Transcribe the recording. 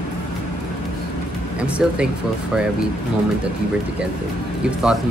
I'm still thankful for every moment that we were together. You've taught me